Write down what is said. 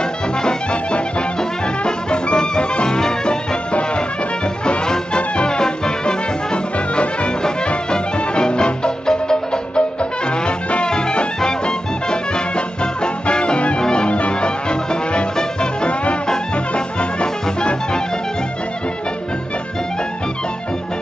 (no speech)